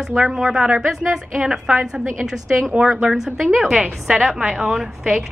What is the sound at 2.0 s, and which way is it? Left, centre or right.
Speech, right.